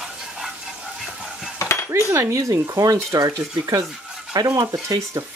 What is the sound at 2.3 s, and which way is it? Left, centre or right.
Speech, right.